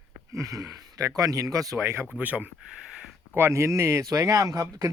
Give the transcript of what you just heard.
แต่ก้อนหินก็สวยครับคุณผู้ชม ก้อนหินนี่สวยงามครับขึ้น